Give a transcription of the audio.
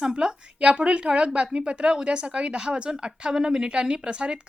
संपलं. यापुढील ठळक बातमीपत्र उद्या सकाळी 10 वाजून 58 मिनिटांनी प्रसारित.